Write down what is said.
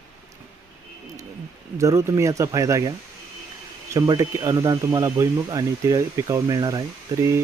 जरूर तुम्ही याचा फायदा घ्या. 100% अनुदान तुम्हाला भुईमुग आणि तीळ पिकावर मिळणार आहे. तरी.